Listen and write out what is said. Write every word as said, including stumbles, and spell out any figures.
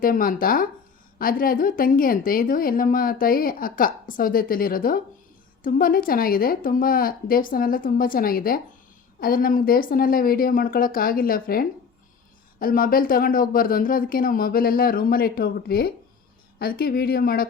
ಮುತ್ತಮ್ಮ ಅಂತ. ಆದರೆ ಅದು ತಂಗಿ ಅಂತೆ. ಇದು ಎಲ್ಲಮ್ಮ ತಾಯಿ ಅಕ್ಕ ಸೌದತ್ತಿಲಿರೋದು. ತುಂಬಾ ಚೆನ್ನಾಗಿದೆ. ತುಂಬ ದೇವಸ್ಥಾನ ಎಲ್ಲ ತುಂಬ ಚೆನ್ನಾಗಿದೆ. ಆದರೆ ನಮ್ಗೆ ದೇವಸ್ಥಾನ ಎಲ್ಲ ವೀಡಿಯೋ ಮಾಡ್ಕೊಳ್ಳೋಕ್ಕಾಗಿಲ್ಲ ಫ್ರೆಂಡ್. ಅಲ್ಲಿ ಮೊಬೈಲ್ ತೊಗೊಂಡು ಹೋಗ್ಬಾರ್ದು ಅಂದರು. ಅದಕ್ಕೆ ನಾವು ಮೊಬೈಲೆಲ್ಲ ರೂಮಲ್ಲಿ ಇಟ್ಟು ಹೋಗ್ಬಿಟ್ವಿ. ಅದಕ್ಕೆ ವೀಡಿಯೋ ಮಾಡೋಕ್ಕೆ.